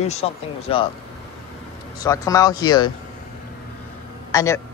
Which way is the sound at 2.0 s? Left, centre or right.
Centre.